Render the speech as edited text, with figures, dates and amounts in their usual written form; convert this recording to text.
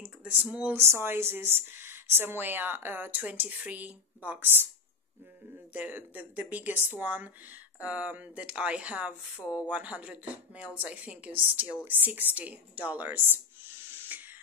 The small size is somewhere 23 bucks. The biggest one that I have for 100 mils, I think, is still $60.